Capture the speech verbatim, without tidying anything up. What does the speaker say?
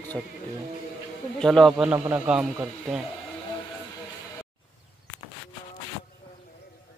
सकते हो। चलो अपन अपना काम करते हैं।